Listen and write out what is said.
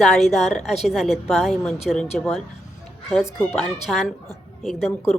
जाळीदार असे झालेत पहा हे मंचुरियनचे बॉल. खरंच खूप आणि छान एकदम.